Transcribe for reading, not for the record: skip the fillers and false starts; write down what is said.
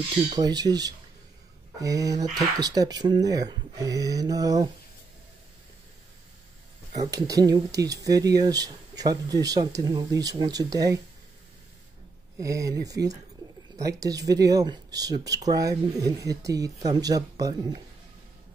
Two places, and I'll take the steps from there. And I'll continue with these videos, try to do something at least once a day. And if you like this video, subscribe and hit the thumbs up button.